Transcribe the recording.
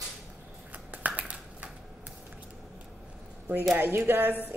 We got you guys'